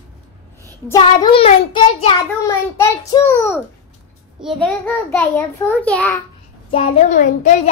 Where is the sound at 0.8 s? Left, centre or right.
Centre.